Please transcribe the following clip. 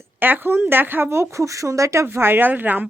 এখন দেখাবো খুব সুন্দর একটা ভাইরাল রাম।